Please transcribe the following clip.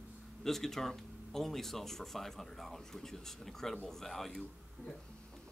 This guitar only sells for $500, which is an incredible value. Yeah.